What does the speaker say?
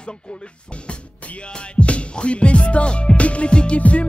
Rue Bestin, kick les filles qui fument.